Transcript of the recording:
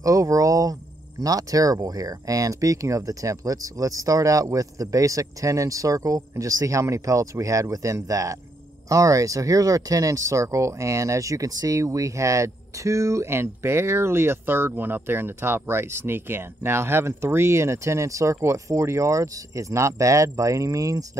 Overall, not terrible here. And speaking of the templates, let's start out with the basic 10-inch circle and just see how many pellets we had within that. All right, so here's our 10-inch circle, and as you can see, we had two and barely a third one up there in the top right sneak in. Now, having three in a 10-inch circle at 40 yards is not bad by any means.